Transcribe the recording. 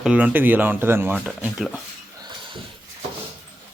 పిల్లలు ఉంటే ఇది ఇలా ఉంటుంది అనమాట ఇంట్లో.